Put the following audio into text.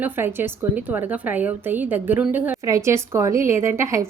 Fry చేసుకోండి, త్వరగా fry అవుతాయి. దగ్గరుండి ఫ్రై చేసుకోవాలి, లేదంటే హై.